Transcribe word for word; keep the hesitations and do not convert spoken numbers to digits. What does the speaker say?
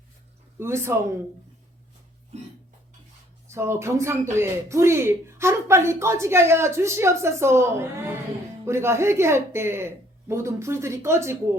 의성 저 경상도에 불이 하루빨리 꺼지게 하여 주시옵소서. 우리가 회개할 때 모든 불들이 꺼지고.